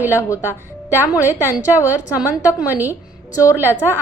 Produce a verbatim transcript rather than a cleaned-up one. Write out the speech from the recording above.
होता. त्यामुळे त्यांच्यावर स्यमंतकमणी चोरल्याचा.